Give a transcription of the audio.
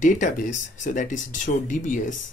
Database, so that is show DBS.